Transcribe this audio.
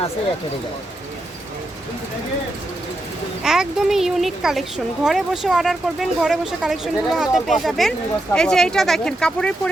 আছে একটা ডিজাইন। একদমই ইউনিক কালেকশন। ঘরে বসে অর্ডার করবেন, ঘরে বসে কালেকশনগুলো হাতে পেয়ে যাবেন। এই যে এইটা দেখেন, কাপড়ের।